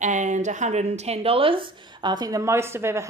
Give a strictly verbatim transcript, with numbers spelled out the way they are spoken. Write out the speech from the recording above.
and a hundred and ten dollars. I think the most I've ever